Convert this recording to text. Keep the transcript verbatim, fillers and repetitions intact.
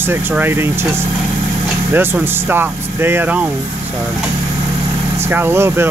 Six or eight inches. This one stops dead on, so it's got a little bit of